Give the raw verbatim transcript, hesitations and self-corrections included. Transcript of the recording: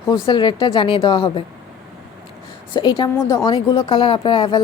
Wholesale রেটটা জানিয়ে দেওয়া হবে। সো এটার মধ্যে অনেকগুলো কালার আপনারা অ্যাভেলেবল।